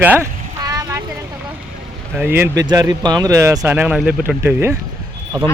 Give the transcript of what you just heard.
ಏನು ಬೇಜಾರಿಪ್ಪ ಅಂದ್ರೆ ಸಾನ್ಯಾಗ ನಾವು ಇಲ್ಲೇ ಬಿಟ್ಟು ಹೊಂಟೇವಿ. ಅದೊಂದು.